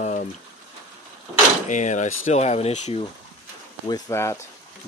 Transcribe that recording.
And I still have an issue with that.